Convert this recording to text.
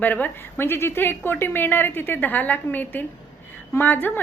बरोबर? म्हणजे जिथे 1 कोटी मिळणार आहे तिथे 10 लाख मिळतील. माझं.